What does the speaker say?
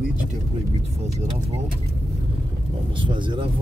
Que é proibido fazer a volta. Vamos fazer a volta.